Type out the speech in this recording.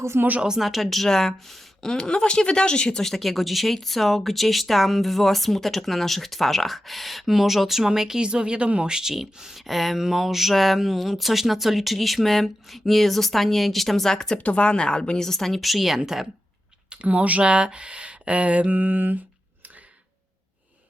Może oznaczać, że no właśnie wydarzy się coś takiego dzisiaj, co gdzieś tam wywoła smuteczek na naszych twarzach. Może otrzymamy jakieś złe wiadomości, może coś, na co liczyliśmy, nie zostanie gdzieś tam zaakceptowane albo nie zostanie przyjęte. Może.